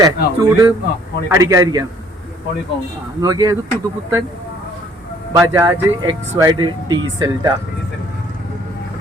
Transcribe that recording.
ചൂട് അടിക്കാതിരിക്കാൻ. നോക്കിയാ, ഇത് പുതുപുത്തൻ ബജാജ് X wide diesel.